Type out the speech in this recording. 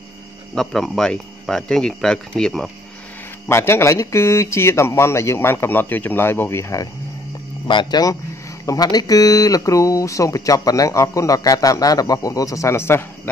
18បាទអញ្ចឹងយើងប្រើគ្នាបមកបាទអញ្ចឹងកន្លែងនេះគឺជាតំបន់ដែលយើងបានកំណត់យកចម្លើយរបស់វាហើយបាទអញ្ចឹងលំហាត់នេះគឺលោកគ្រូសូមបញ្ចប់ប៉ុណ្ណឹងអរគុណដល់ការតាមដានរបស់បងប្អូនសិស្សានុសិស្ស។